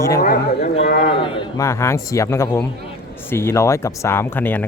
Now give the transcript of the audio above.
นะครับผม มาหางเสียบนะครับผม 400 กับ 3 คะแนน